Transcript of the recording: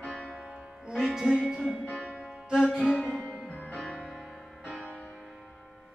見ていただけの。